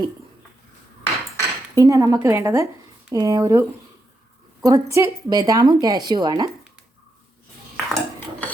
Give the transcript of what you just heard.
പിന്നെ നമുക്ക് വേണ്ടത് ഒരു കുറച്ച് ബദാമും കാഷ്യൂവാണ്.